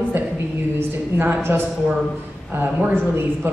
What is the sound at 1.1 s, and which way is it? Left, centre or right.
Speech, right.